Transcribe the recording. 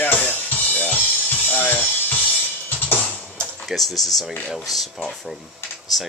Yeah. Yeah. Guess this is something else apart from the same.